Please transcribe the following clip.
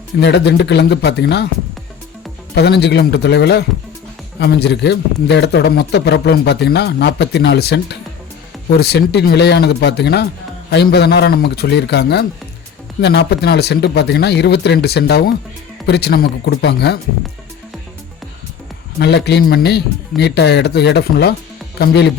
இந்த இடம் திண்டுக்கல்லேருந்து பார்த்தீங்கன்னா 15 கிலோமீட்டர் தொலைவில் அமைஞ்சிருக்கு. இந்த இடத்தோட மொத்த பரப்பளவுன்னு பார்த்தீங்கன்னா 44 சென்ட். ஒரு சென்ட்டின் விலையானது பார்த்தீங்கன்னா 50,000 நமக்கு சொல்லியிருக்காங்க. இந்த 44 சென்ட்டு பார்த்தீங்கன்னா 22 சென்டாகவும் பிரித்து நமக்கு கொடுப்பாங்க. நல்லா க்ளீன் பண்ணி நீட்டாக இடம் ஃபுல்லாக கம்பியலி.